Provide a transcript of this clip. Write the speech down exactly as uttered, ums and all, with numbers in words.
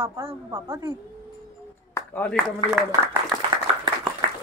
पापा पापा थे। काली कमली वाला।